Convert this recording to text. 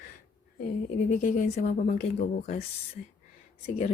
Eh, ibibigay ko yun sa mga pamangkin ko bukas. Sige.